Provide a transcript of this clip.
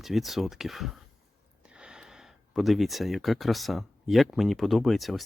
Відсотків. Подивіться, яка краса. Як мені подобається ось.